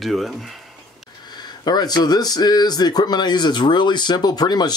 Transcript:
Do it. All right, so this is the equipment I use. It's really simple, pretty much